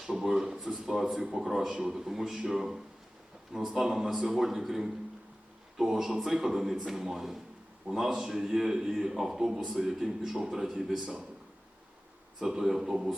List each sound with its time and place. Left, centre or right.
0.0 s a man's voice: centre
12.4 s a man's voice: centre